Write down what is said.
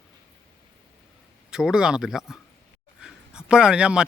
ചോട് കാണത്തില്ല. അപ്പോഴാണ് ഞാൻ